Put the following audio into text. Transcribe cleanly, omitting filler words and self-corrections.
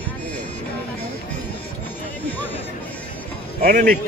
Annemiek.